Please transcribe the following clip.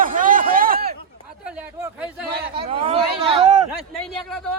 આ તો લેટવો ખાઈ જાય. રસ નહીં નીકળે તો.